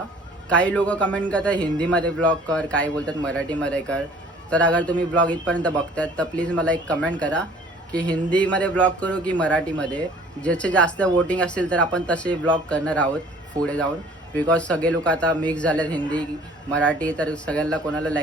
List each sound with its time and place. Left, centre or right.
0.4 s a man's voice: centre